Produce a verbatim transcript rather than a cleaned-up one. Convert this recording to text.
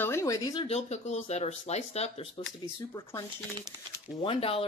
So anyway, these are dill pickles that are sliced up. They're supposed to be super crunchy, one dollar.